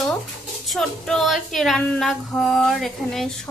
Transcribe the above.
ছোট্ট একটি রান্নাঘর, এখানে।